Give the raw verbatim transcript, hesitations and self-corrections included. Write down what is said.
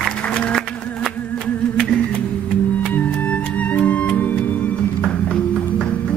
(no speech)